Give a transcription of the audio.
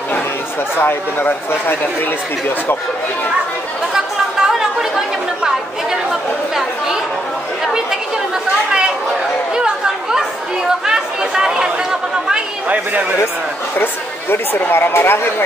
Ini selesai, beneran selesai dan rilis di bioskop. Pas aku ulang tahun aku di jam 6 pagi, jam 5 pagi, tapi tag jam 5 sore. Jadi ulang tahun gue di lokasi seharian nggak ngapa-ngapain. Oh iya, benar. Terus gue disuruh marah-marahin.